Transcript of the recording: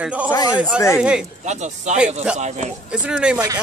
Science thing. Hey, that's a science assignment. Isn't her name like?